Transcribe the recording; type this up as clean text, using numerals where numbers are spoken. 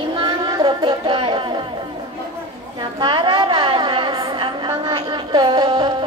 Klimang tropikal. Nakararanas ang mga ito.